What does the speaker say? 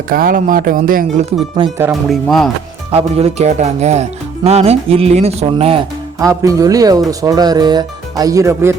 காளை மாட்டை வந்து எங்களுக்கு விற்பனைக்கு தர முடியுமா அப்படின்னு சொல்லி கேட்டாங்க. நான் இல்லைன்னு சொன்னேன் அப்படின்னு சொல்லி அவர் சொல்கிறாரு. ஐயர் அப்படியே.